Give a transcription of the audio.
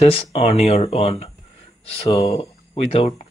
On your own. So without